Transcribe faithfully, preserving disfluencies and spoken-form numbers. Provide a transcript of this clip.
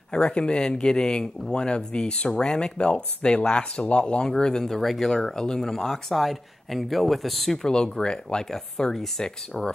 I recommend getting one of the ceramic belts. They last a lot longer than the regular aluminum oxide, and go with a super low grit like a thirty-six or a